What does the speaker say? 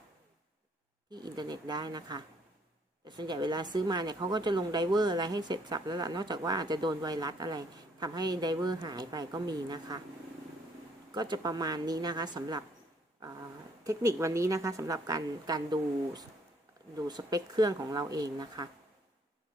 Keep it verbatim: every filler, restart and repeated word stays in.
ที่อินเทอร์เน็ตได้นะคะ แต่ส่วนใหญ่เวลาซื้อมาเนี่ยเขาก็จะลง driver อะไรให้เสร็จสรรพแล้วล่ะ นอกจากว่าอาจจะโดนไวรัสอะไรทำให้ driver หายไปก็มีนะคะ ก็จะประมาณนี้นะคะสำหรับ เทคนิควันนี้นะคะสำหรับการการดู ดูสเปคเครื่องของเราเองนะคะ